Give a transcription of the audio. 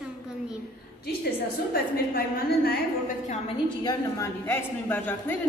Ընկնի։ Ճիշտ ես ասում, բայց մեր պայմանը նա է, որ պետք է ամեն ինչ իրար նման լինի։ Այս նույն բաժակները,